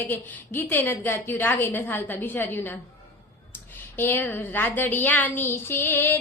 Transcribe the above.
કે ગીતે નથી ગાત્યું, રાગે નથી હાલતા બિચારીઓના. એ રાદડિયાની શેર.